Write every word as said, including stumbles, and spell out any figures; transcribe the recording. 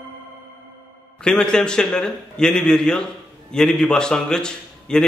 Kıymetli hemşerilerim, yeni bir yıl, yeni bir başlangıç, yeni